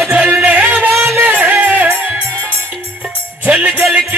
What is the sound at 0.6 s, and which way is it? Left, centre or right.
Music, right.